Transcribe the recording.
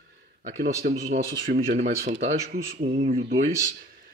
Aqui nós temos os nossos filmes de Animais Fantásticos, o 1 e o 2.